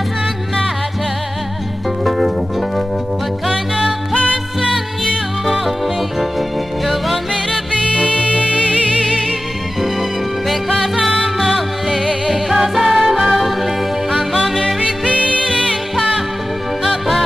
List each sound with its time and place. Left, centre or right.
2.0 s music: centre
6.9 s music: centre
7.9 s music: centre
8.4 s music: right
10.5 s music: centre
14.4 s music: centre
15.0 s music: right
16.8 s music: centre